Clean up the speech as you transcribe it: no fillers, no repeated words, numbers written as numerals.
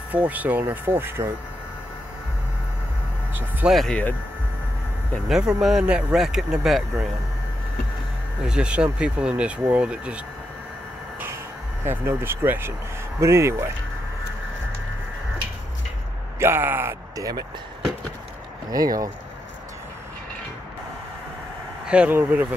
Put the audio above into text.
Four-cylinder, four-stroke. It's a flathead. And never mind that racket in the background. There's just some people in this world that just have no discretion. But anyway. God damn it. Hang on. Had a little bit of a